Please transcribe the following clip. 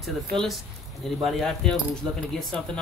To the Phyllis and anybody out there who's looking to get something.